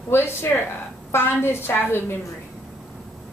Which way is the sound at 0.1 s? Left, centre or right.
Left.